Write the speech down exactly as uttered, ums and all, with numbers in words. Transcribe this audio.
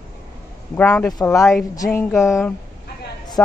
Grounded for Life, Jenga.